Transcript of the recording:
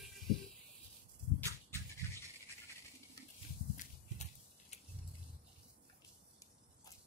(no speech)